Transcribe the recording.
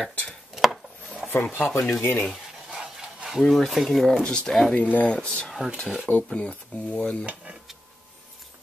From Papua New Guinea. We were thinking about just adding that. It's hard to open with one.